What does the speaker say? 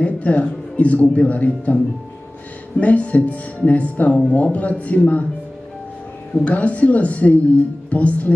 Planeta izgubila ritam. Mesec nestao u oblacima, ugasila se i poslednja.